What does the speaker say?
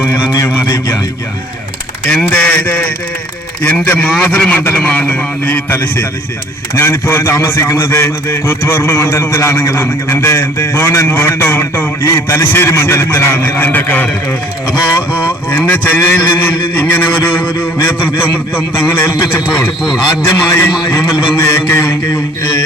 നന്ദിയും അറിയിക്കുകയാണ്. എന്റെ മാതൃമണ്ഡലമാണ് ഈ തലശ്ശേരി. ഞാനിപ്പോൾ താമസിക്കുന്നത് കൂത്തുപറമ്പ് മണ്ഡലത്തിലാണെങ്കിലും എന്റെ born and bottom ഈ തലശ്ശേരി മണ്ഡലത്തിലാണ് എന്റെ കേട്. അപ്പോ എന്നെ ചൈനയിൽ നിന്നും ഇങ്ങനെ ഒരു നേതൃത്വം തങ്ങൾ ഏൽപ്പിച്ചപ്പോൾ ആദ്യമായി റൂമിൽ വന്ന് എകെയും.